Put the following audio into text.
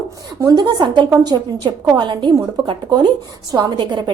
ముందుగా సంకల్పం చెప్పుకోవాలండి. ముడుపు కట్టుకొని స్వామి దగ్గర.